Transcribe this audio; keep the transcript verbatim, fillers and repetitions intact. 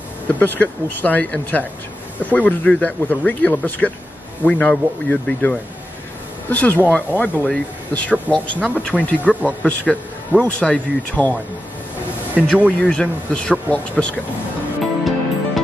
The biscuit will stay intact. If we were to do that with a regular biscuit, we know what you'd be doing. This is why I believe the Striplox number twenty Griploc biscuit will save you time. Enjoy using the Striplox biscuit.